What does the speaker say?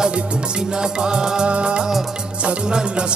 විකුම් සිනාපා සතුරන්.